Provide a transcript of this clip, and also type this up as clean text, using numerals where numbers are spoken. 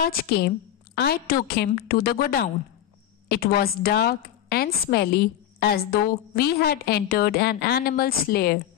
Came, I took him to the godown. It was dark and smelly, as though we had entered an animal's lair.